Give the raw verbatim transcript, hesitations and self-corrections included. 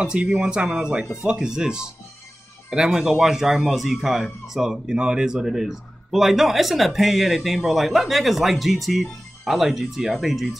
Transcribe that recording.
On T V one time and I was like, the fuck is this? And then I went to go watch Dragon Ball Z Kai. So, you know, it is what it is. But like, no, it's an opinionated thing, bro. Like, let niggas like G T. I like G T. I think G T.